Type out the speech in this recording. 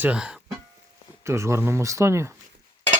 Теж в гарному стані.